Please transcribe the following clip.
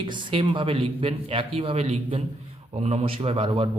ঠিক সেমভাবে লিখবেন, একইভাবে লিখবেন, ওং নমঃ শিবায় 12 বার।